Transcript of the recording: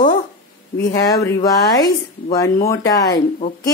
We have revised one more time. Okay.